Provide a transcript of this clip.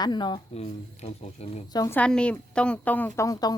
นเนาะ ทำสองชั้นเนี่ย สองชั้นนี่ต้อง